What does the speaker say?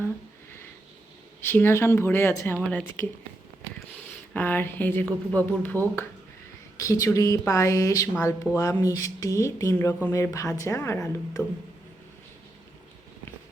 সিংহাসন ভরে আছে আমার আজকে। আর এই যে গপুবাবুর ভোগ, খিচুড়ি, পায়েস, মালপোয়া, মিষ্টি, 3 রকমের ভাজা আর আলুর দম।